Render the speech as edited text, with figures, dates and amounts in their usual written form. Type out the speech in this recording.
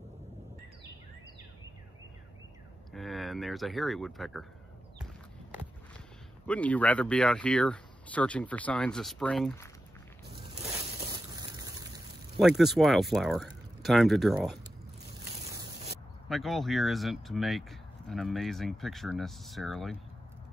And there's a hairy woodpecker. Wouldn't you rather be out here searching for signs of spring? Like this wildflower, time to draw. My goal here isn't to make an amazing picture necessarily.